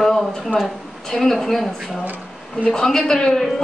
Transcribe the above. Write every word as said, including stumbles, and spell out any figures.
정말 재밌는 공연이었어요. 근데 관객들을.